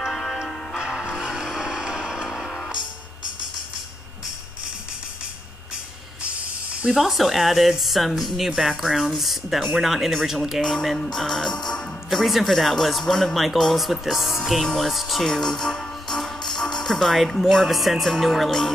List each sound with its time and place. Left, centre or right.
0.1 s music: centre
0.7 s vehicle: centre
6.2 s snake: centre
7.0 s speech: centre
12.2 s speech: centre